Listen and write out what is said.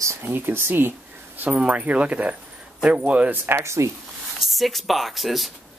And you can see some of them right here. Look at that. There was actually 6 boxes.